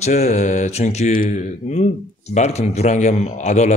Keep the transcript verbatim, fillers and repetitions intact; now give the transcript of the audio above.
Chunki balkim durang ham adolat.